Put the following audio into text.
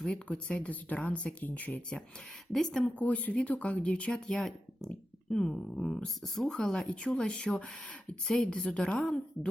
Швидко цей дезодорант закінчується. Десь там у когось у відгуках дівчат я, ну, слухала і чула, що цей дезодорант